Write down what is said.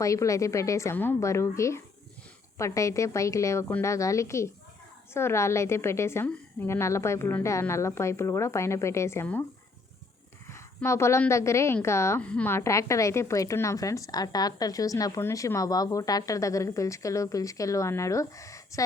పైపులు అయితే పెట్టేసాము బరువుకి, పట్టు అయితే పైకి లేవకుండా గాలికి. సో రాళ్ళు అయితే పెట్టేసాం. ఇంకా నల్ల పైపులు ఉంటే ఆ నల్ల పైపులు కూడా పైన పెట్టేసాము. మా పొలం దగ్గరే ఇంకా మా ట్రాక్టర్ అయితే పెట్టున్నాం ఫ్రెండ్స్. ఆ ట్రాక్టర్ చూసినప్పటి నుంచి మా బాబు ట్రాక్టర్ దగ్గరికి పిలుచుకెళ్ళు పిలుచుకెళ్ళు అన్నాడు. సరే.